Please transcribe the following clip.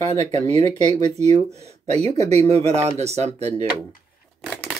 Trying to communicate with you, but you could be moving on to something new.